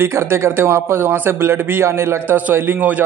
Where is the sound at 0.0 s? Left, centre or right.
Right.